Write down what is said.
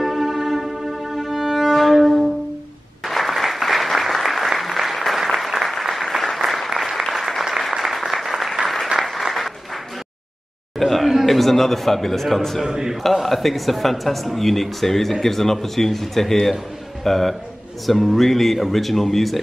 It was another fabulous concert. I think it's a fantastically unique series. It gives an opportunity to hear some really original music.